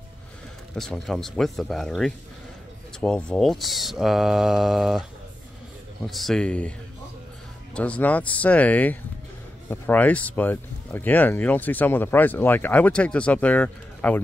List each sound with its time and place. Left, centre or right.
0.7 s speech: centre
6.0 s speech: centre
7.7 s speech: centre